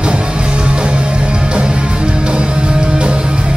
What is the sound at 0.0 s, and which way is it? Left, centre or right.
Music, right.